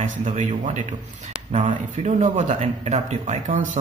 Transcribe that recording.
in the way you want it to. Now if you don't know about the adaptive icons, so